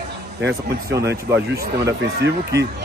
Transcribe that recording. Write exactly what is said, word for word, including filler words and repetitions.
Tem essa condicionante do ajuste do sistema defensivo que